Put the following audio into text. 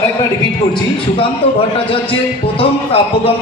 একবার রিপিট করছি, সুকান্ত ভট্টাচার্যের প্রথম কাব্যগ্রন্থ।